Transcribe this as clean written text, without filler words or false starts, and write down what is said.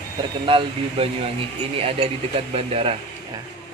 Terkenal di Banyuwangi. Ini ada di dekat bandara. Ya.